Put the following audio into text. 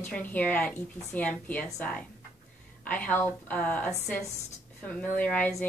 Intern here at EPCM PSI. I help assist familiarizing